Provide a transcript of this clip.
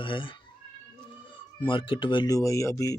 है। Market value भाई अभी।